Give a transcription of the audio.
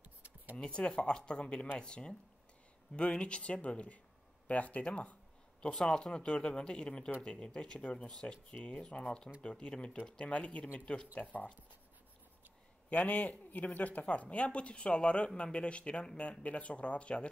Yəni neçə dəfə artdığını bilmək üçün böyüyünü kiçiyə bölürük. Bayaq dedim axı. 96-nı 4-ə böləndə 24 eləyir də. 2 4-ün 8, 16-nı 4, 24. Deməli 24 dəfə artdı. Yəni 24 dəfə artma. Yəni bu tip sualları mən belə işləyirəm, mən belə çox rahat gəlir.